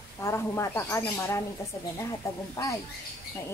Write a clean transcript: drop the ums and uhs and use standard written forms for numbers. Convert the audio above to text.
Para humata ka ng maraming kasaganahan at tagumpay. May